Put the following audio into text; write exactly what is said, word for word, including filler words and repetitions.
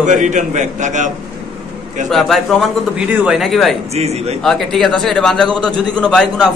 Return back টাকা। ভাই প্রমাণ কিন্তু ভিডিও ভাই, নাকি ভাই? জি জি ভাই। ওকে ঠিক আছে দর্শক, এটা বাঞ্জা কবুতর। যদি কোনো ভাই কোনো।